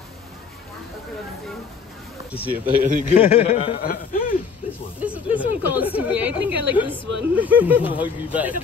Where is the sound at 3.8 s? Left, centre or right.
Left.